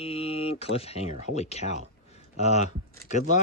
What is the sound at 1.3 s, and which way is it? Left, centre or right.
Speech, left.